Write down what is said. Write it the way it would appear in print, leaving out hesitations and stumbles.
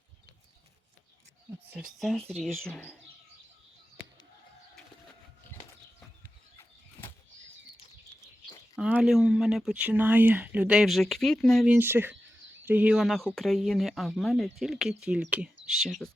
Оце все зріжу. Аліум у мене починає. Людей вже квітне в інших регіонах України, а в мене тільки-тільки ще.